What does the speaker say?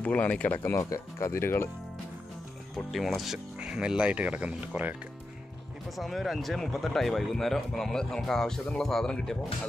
ാണ് ഈ കിടക്കുന്നതൊക്കെ. കതിരുകൾ പൊട്ടിമുളച്ച് നെല്ലായിട്ട് കിടക്കുന്നുണ്ട് കുറേയൊക്കെ. ഇപ്പോൾ സമയം ഒരു 5:38 വൈകുന്നേരം. അപ്പോൾ നമുക്ക് ആവശ്യത്തിനുള്ള സാധനം കിട്ടിയപ്പോൾ അത്.